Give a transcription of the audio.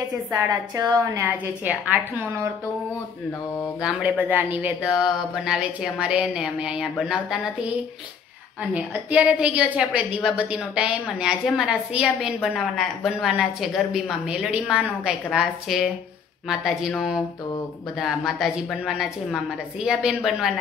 છે 6:30 અને આજે છે આઠમું નોરતું. તો ગામડે બધા નિવેદ બનાવે છે અમારે, ને અમે અહીંયા બનાવતા નથી. અને અત્યારે થઈ ગયો છે આપણે દીવાબત્તીનો ટાઈમ. અને આજે મારા સિયાબેન બનવાના છે ગરબીમાં મેલડીમાંનો કંઈક રાસ છે માતાજીનો, તો બધા માતાજી બનવાના છે, એમાં મારા સિયાબેન બનવાના.